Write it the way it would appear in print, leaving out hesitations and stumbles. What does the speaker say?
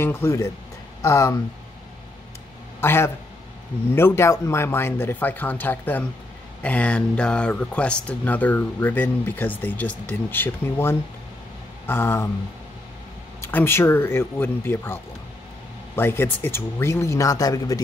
Included. I have no doubt in my mind that if I contact them and request another ribbon because they just didn't ship me one, I'm sure it wouldn't be a problem. Like, it's really not that big of a